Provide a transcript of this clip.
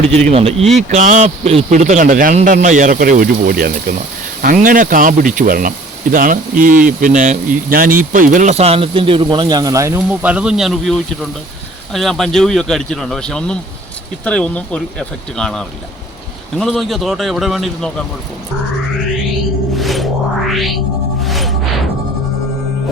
പിടിച്ചിരിക്കുന്നുണ്ട്. ഈ കാ പിടുത്തം കണ്ട രണ്ടെണ്ണം ഏറെക്കുറെ ഒരുപോലെയാണ് നിൽക്കുന്നത്. അങ്ങനെ കാ പിടിച്ചു വരണം. ഇതാണ് ഈ പിന്നെ ഞാനിപ്പോൾ ഇവരുടെ സാധനത്തിന്റെ ഒരു ഗുണം ഞാൻ കണ്ടു. അതിന് മുമ്പ് പലതും ഞാൻ ഉപയോഗിച്ചിട്ടുണ്ട്, അത് ഞാൻ പഞ്ചഗവ്യമൊക്കെ അടിച്ചിട്ടുണ്ട്. പക്ഷേ ഒന്നും ഇത്രയൊന്നും ഒരു എഫക്റ്റ് കാണാറില്ല. നിങ്ങൾ നോക്കിയാൽ തോട്ടം എവിടെ വേണമെങ്കിലും നോക്കാൻ കുഴപ്പമൊന്നും.